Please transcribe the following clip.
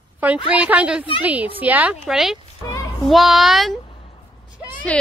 Find three kinds of leaves, yeah? Ready? 1, 2.